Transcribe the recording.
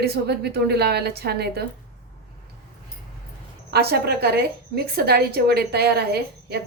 सोबत बी तोंडी लावायला छान येतं. अशा प्रकारे मिक्स डाळीचे वडे तयार आहे. यात.